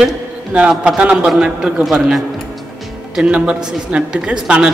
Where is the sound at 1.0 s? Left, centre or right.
Centre.